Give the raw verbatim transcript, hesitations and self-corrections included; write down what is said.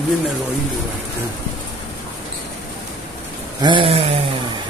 မြင့်နေတော်ကြီးလိုပဲအဲ။